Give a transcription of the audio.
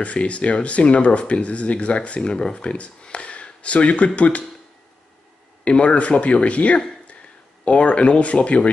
Interface. They are the same number of pins. This is the exact same number of pins. So you could put a modern floppy over here or an old floppy over